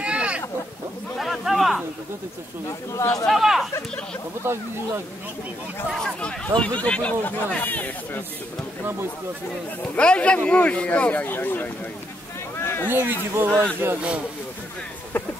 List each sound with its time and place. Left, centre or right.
0.0 s a sound: centre
1.1 s a sound: centre
2.9 s speech: left
3.3 s speech: centre
4.4 s speech: right
5.9 s speech: centre
6.2 s a man's voice: centre
7.2 s speech: left
9.9 s a man's voice: centre
11.2 s speech: left
12.5 s a sound: left
12.8 s speech: right
15.1 s a sound: left